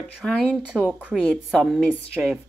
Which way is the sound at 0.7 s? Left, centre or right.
Centre.